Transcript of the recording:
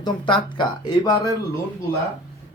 একদম টাটকা। এবারের লোনগুলা।